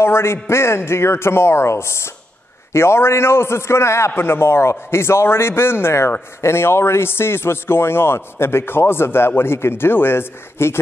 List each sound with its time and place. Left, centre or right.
0.0 s a man's voice: left